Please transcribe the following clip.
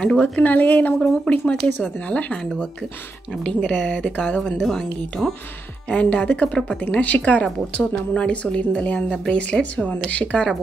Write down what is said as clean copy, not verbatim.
Hand ஒர்க்குனாலே நமக்கு ரொம்ப பிடிக்குமாச்சே. So அதனால் ஹேண்ட் ஒர்க்கு அப்படிங்கிறதுக்காக வந்து வாங்கிட்டோம். அண்ட் அதுக்கப்புறம் பார்த்திங்கன்னா ஷிகாரா போட். ஸோ நான் முன்னாடி சொல்லியிருந்தேன் இல்லையா அந்த பிரேஸ்லெட். ஸோ அந்த ஷிகாரா.